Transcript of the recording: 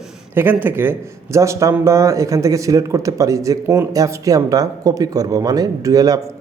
এখান থেকে জাস্ট আমরা এখান থেকে সিলেক্ট করতে পারি যে কোন অ্যাপসটি আমরা কপি করব, মানে ডুয়েল অ্যাপ।